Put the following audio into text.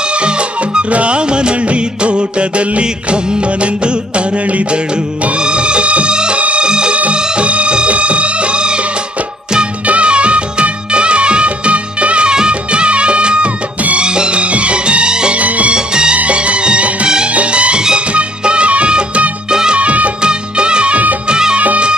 ರಾಮನಳ್ಳಿ ತೋಟದಲ್ಲಿ ಘಮ್ಮನೆಂದು ಅರಳಿದಳು.